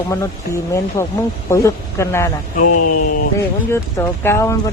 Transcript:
มนุษย์ขี้เหม็นพวกมึงปึกกันน่ะ โอ้ เลขมันอยู่ตัวเก่ามันบ่